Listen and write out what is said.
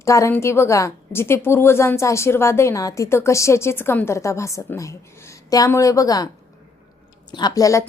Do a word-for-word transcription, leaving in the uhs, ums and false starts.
कारण की बघा, जिथे पूर्वजांचा आशीर्वाद आहे ना, तिथं कशाचीच कमतरता भासत नाही. त्यामुळे बघा, आपल्याला.